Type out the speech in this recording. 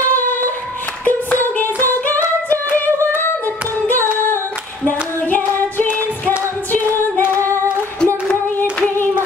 꿈속에서 간절히 원했던 건 너야. Dreams come true now. 넌 나의 dream.